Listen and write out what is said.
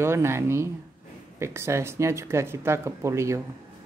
Nah, ini pack size-nya juga kita ke folio.